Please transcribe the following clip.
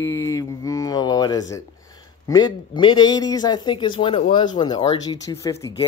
What is it? Mid 80s, I think is when it was, when the RG250